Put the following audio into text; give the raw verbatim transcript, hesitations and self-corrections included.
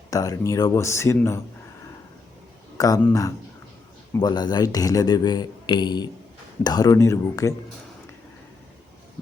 তার নিরবচ্ছিন্ন কান্না বলা যায় ঢেলে দেবে এই ধরনীর বুকে।